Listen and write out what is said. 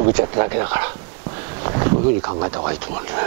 口やっただけだから、そういうふうに考えた方がいいと思うんだよ。